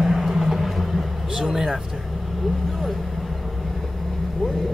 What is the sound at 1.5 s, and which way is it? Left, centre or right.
Vehicle, centre.